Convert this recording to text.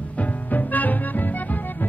(no speech)